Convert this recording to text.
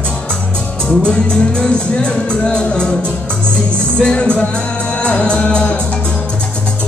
When you lose your love, si se va.